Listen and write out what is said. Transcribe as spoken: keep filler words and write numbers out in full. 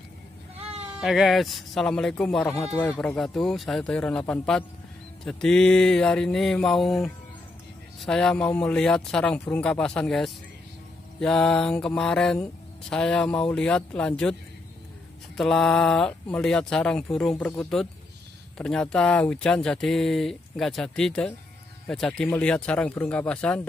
Hai guys, assalamualaikum warahmatullahi wabarakatuh. Saya Toiran delapan empat. Jadi hari ini mau saya mau melihat sarang burung kapasan guys. Yang kemarin saya mau lihat lanjut setelah melihat sarang burung perkutut, ternyata hujan jadi nggak jadi, nggak jadi melihat sarang burung kapasan.